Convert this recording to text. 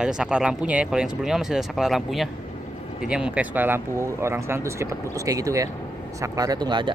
Ada saklar lampunya ya. Kalau yang sebelumnya masih ada saklar lampunya. Jadi yang kayak suka lampu orang sekarang tuh cepat putus kayak gitu ya. Saklarnya tuh nggak ada.